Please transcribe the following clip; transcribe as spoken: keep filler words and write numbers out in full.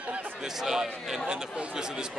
This uh, and, and the focus of this.